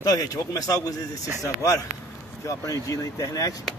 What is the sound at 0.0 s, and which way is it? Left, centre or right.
A man's voice, left.